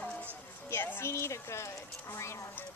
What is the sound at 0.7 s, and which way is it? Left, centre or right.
Speech, left.